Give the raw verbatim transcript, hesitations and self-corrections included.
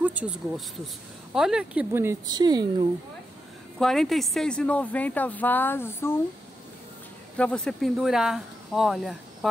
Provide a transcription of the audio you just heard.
Escute os gostos. Olha que bonitinho. quarenta e seis reais e noventa centavos vaso para você pendurar. Olha.